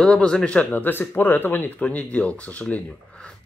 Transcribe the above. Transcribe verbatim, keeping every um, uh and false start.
Было бы замечательно. До сих пор этого никто не делал, к сожалению.